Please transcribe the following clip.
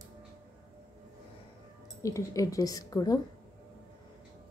ఇటు ఎడ్జెస్ కూడా.